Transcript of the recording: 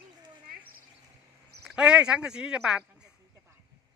เฮ้ยเฮ้ย สังกะสีจะบาด สังกะสีจะบาด